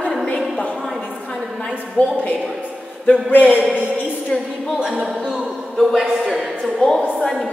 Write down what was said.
Going to make behind these kind of nice wallpapers. The red, the Eastern people, and the blue, the Western. So all of a sudden you